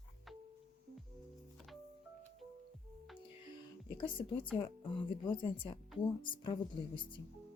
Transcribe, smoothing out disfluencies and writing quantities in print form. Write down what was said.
Якась ситуація відбувається по справедливості.